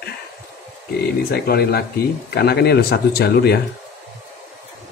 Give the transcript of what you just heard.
Oke, ini saya keluarin lagi karena kan ini harus satu jalur ya.